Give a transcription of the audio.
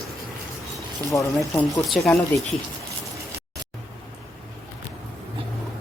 তো বড় মেয়ে ফোন করছে কেন দেখি।